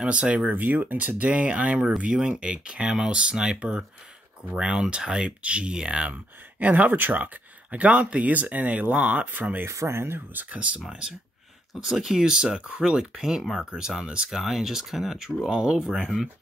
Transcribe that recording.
MSI Review, and today I am reviewing a Camo Sniper ground type GM and Hovertruck. I got these in a lot from a friend who was a customizer. Looks like he used acrylic paint markers on this guy and just kind of drew all over him.